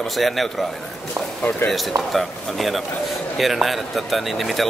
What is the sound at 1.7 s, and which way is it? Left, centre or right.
A man's voice, centre.